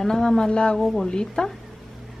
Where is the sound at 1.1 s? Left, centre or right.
Centre.